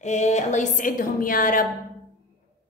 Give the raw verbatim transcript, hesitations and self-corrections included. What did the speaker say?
آه الله يسعدهم يا رب.